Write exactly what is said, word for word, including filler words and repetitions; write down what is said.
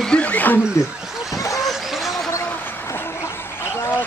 でごふんです。